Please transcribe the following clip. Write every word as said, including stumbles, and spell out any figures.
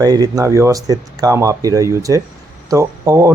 કઈ રીતના વ્યવસ્થિત કામ આપી રહ્યું છે. તો.